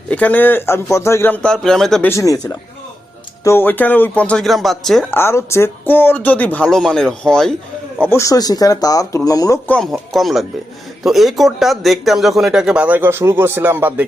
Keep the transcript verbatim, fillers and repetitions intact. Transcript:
এখানে আমি পঞ্চাশ গ্রাম তার প্রাইমারিতে বেশি নিয়েছিলাম, তো ওইখানে ওই পঞ্চাশ গ্রাম বাড়ছে। আর হচ্ছে কোর যদি ভালো মানের হয় অবশ্যই সেখানে তার তুলনামূলক কম হ- কম লাগবে। তো এই কোরটা দেখতে আমি যখন এটাকে বাধাই করা শুরু করছিলাম বা।